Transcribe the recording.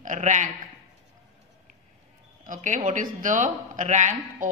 Rank. Okay, what is the rank